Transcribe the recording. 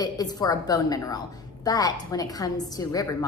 It's for a bone mineral. But when it comes to rib